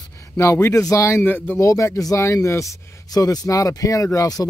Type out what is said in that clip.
Now we designed the Lomac designed this so that's not a pantograph, so